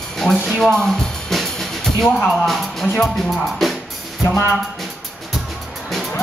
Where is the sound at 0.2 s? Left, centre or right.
Centre.